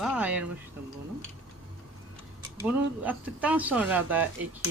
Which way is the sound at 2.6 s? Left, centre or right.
Centre.